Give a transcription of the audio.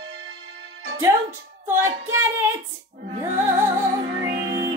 Don't forget it! You'll